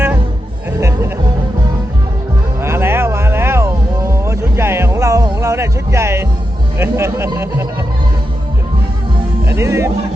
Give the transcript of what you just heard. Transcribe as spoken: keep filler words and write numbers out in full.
มาแล้วมาแล้วโอ้ชุดใหญ่ของเราของเราเนี่ยชุดใหญ่ อันนี้